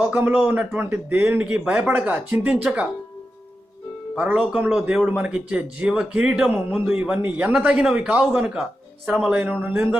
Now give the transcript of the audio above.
లోకంలో ఉన్నటువంటి దేనికి భయపడక, చింతించక, పరలోకంలో దేవుడు మనకిచ్చే జీవ కిరీటము ముందు ఇవన్నీ ఎన్నతగినవి కావు గనుక శ్రమలైన నింద.